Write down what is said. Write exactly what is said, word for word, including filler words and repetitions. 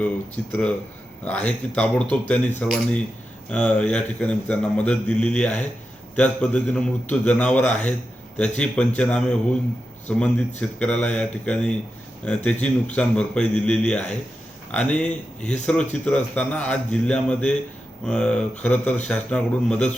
चित्र आहे की ताबडतोब त्यांनी सर्वांनी या ठिकाणी त्यांना मदत दिलेली आहे. त्याच पद्धतीनं मृत जनावर आहेत, त्याची पंचनामे होऊन संबंधित शेतकऱ्याला या ठिकाणी त्याची नुकसान भरपाई दिलेली आहे. आणि हे सर्व चित्र असताना आज जिल्ह्यामध्ये खरं तर शासनाकडून मदत.